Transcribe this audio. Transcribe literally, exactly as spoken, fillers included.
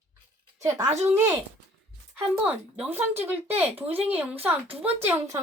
제가 나중에 한번 영상 찍을 때 돌생의 영상 두 번째 영상.